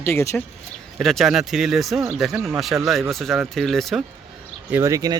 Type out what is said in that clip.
ঠিক আছে, এটা চায়না 3 লেসও দেখেন মাশাআল্লাহ, এবছর চায়না 3 লেসও এবারে কিনে।